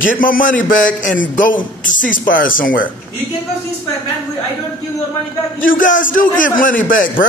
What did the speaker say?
Get my money back and go to C Spire somewhere. You can go C Spire, man. I don't give your money back. You guys do give money back, bro.